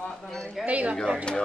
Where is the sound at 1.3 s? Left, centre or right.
Centre.